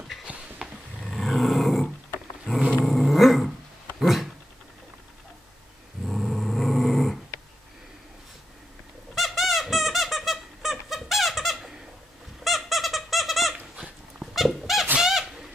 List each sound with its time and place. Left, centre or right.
0.3 s a sound: right
1.0 s roar: centre
2.5 s dog: left
2.8 s dog: centre
4.0 s a sound: centre
6.0 s dog: centre
9.1 s squeak: centre
12.4 s a sound: centre
14.3 s squeak: centre